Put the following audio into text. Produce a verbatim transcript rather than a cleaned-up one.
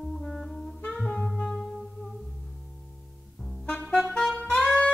(no speech)